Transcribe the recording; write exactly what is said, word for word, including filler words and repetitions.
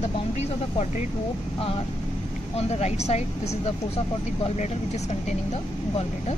The boundaries of the quadrate lobe are on the right side, this is the fossa for the gallbladder, which is containing the gallbladder.